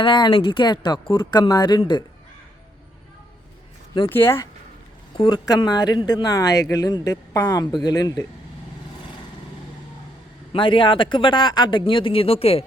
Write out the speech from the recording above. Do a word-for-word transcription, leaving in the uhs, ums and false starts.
വേണമെങ്കിൽ കേട്ടോ, കുറുക്കന്മാരുണ്ട്. നോക്കിയേ, കുറുക്കന്മാരുണ്ട്, നായകളുണ്ട്, പാമ്പുകളുണ്ട്. മര്യാദക്ക് ഇവിടെ അടങ്ങി ഒതുങ്ങി നോക്കേ.